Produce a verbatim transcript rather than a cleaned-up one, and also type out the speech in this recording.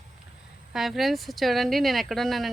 Hi friends, చూడండి నేను ఎక్కడున్నానంటే.